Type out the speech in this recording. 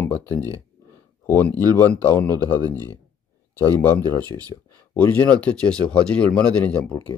받든지 혹은 일반 다운로드 하든지 자기 마음대로 할 수 있어요. 오리지널 터치에서 화질이 얼마나 되는지 한번 볼게요.